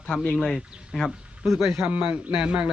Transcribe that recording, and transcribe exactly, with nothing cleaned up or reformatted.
ทำเองเลยนะครับ รู้สึกว่าจะทำมานานมากแล้ว